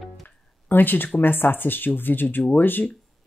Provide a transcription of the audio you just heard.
Antes de começar a assistir o vídeo de hoje,